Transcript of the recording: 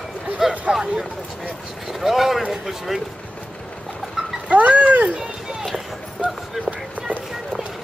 Oh, we won't push you in.